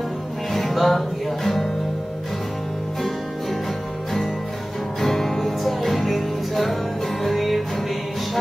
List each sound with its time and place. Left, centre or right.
0.5 s music: centre
5.0 s music: centre